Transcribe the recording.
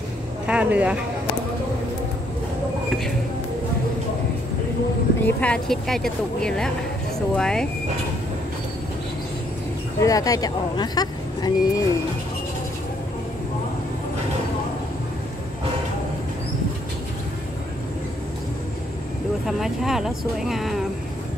ท่าเรือ อันนี้พระอาทิตย์ใกล้จะตกเย็นแล้ว สวย เรือใกล้จะออกนะคะ อันนี้ ดูธรรมชาติแล้วสวยงาม